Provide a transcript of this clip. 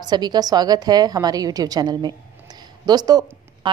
सभी का स्वागत है हमारे YouTube channel में। दोस्तों,